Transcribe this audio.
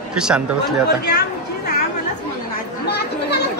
किती शांत बसली आता. पोरगी आमची ना, आम्हालाच म्हणून आजी.